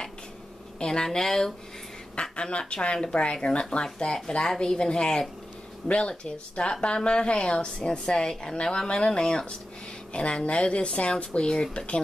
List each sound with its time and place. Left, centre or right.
0.7 s speech: left
2.3 s a woman's voice: left
4.0 s a woman's voice: left
4.4 s a woman's voice: left
10.1 s a woman's voice: left